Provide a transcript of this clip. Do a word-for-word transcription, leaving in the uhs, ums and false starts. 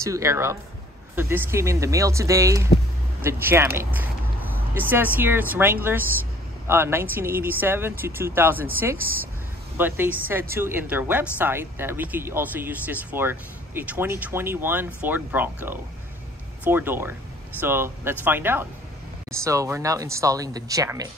To air up. So this came in the mail today, the Jamec. It says here it's Wranglers uh, nineteen eighty-seven to two thousand six, but they said too in their website that we could also use this for a twenty twenty-one Ford Bronco four-door. So let's find out. So we're now installing the Jamec.